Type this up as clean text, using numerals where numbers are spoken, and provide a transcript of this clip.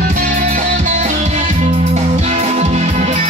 (no speech)